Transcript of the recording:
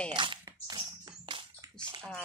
Ya.